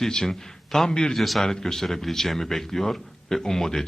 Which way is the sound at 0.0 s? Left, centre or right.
Centre.